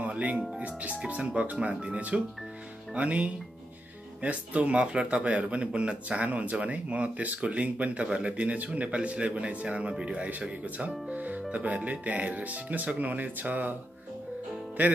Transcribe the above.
Link description बक्समा दिनेछु। अनि यस्तो मफलर तपाईहरु पनि बुन्न चाहनुहुन्छ भने म त्यसको लिङ्क पनि तपाईहरुलाई दिनेछु। नेपाली सिलाइ बुनाइ च्यानलमा भिडियो आइसकेको छ, तपाईहरुले त्यहाँ हेरेर सिक्न सक्नुहुनेछ। धेरै।